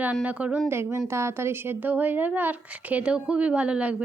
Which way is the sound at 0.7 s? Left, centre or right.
Right.